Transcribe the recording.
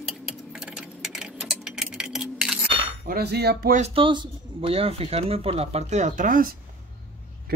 Ahora sí, ya puestos, voy a fijarme por la parte de atrás.